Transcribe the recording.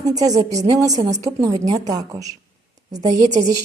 Запізнилася наступного дня також. Здається, зі.